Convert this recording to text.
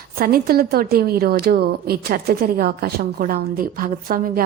సన్నిహితులతోటి ఈరోజు మీ చర్చ జరిగే అవకాశం కూడా ఉంది. భాగస్వామి.